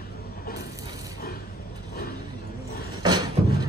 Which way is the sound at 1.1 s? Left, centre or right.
Left.